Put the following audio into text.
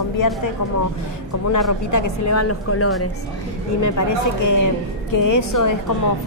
Convierte como una ropita que se le van los colores. Y me parece que eso es como